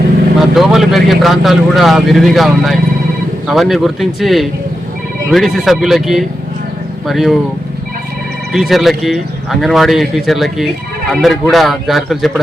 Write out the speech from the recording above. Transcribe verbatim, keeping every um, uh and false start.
మన దోమలు పెరిగే ప్రాంతాలు కూడా విరివిగా ఉన్నాయి. అవన్నీ గుర్తించి వీడీసీ సభ్యులకి మరియు టీచర్లకి, అంగన్వాడీ టీచర్లకి అందరికి కూడా జాగ్రత్తలు చెప్పడం.